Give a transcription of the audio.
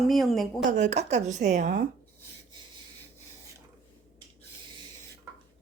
미역 냉국을 깎아주세요.